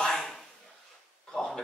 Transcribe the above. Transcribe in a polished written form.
Brauchen wir.